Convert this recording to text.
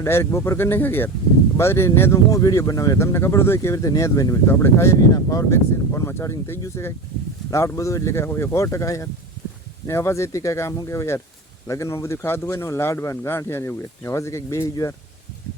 Direct બપોર કરી નાખ્યા કે યાર. બાજરી નેદ હું વિડીયો બનાવે, તમને ખબર જ હોય કેવી રીતે નેદ બની હોય. તો આપણે ખાઈ આવીને પાવર બેંક છે, ફોનમાં ચાર્જિંગ થઈ ગયું છે કંઈક લાટ બધું, એટલે કંઈ હોય 100% યાર. ને અવાજ એથી કંઈક આમ શું કહેવાય યાર, લગ્નમાં બધું ખાધું હોય ને લાડવા ને ગાંઠિયા ને એવું યાર. અવાજ કંઈક બેસી ગયો યાર.